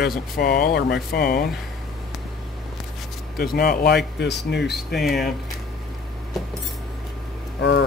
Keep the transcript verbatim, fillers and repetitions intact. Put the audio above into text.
Doesn't fall, or my phone does not like this new stand, or